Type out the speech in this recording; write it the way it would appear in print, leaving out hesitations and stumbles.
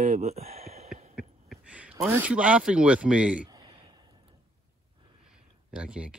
But Why aren't you laughing with me? I can't.